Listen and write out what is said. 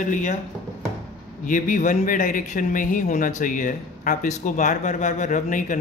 लिया, ये भी one way direction में ही होना चाहिए। आप इसको बार बार बार बार रब नहीं करना।